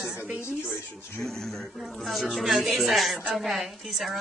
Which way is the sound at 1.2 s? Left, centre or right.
Centre.